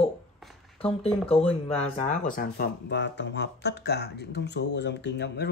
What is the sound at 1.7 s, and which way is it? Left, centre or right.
Speech, left.